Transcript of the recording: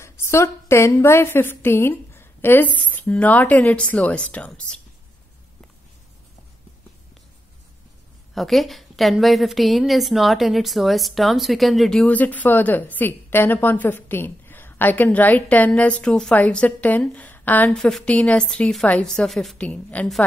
So 10 by 15 is not in its lowest terms. Okay, 10 by 15 is not in its lowest terms. We can reduce it further. See, 10 upon 15. I can write 10 as 2 fives are 10 and 15 as 3 fives are 15 and 5.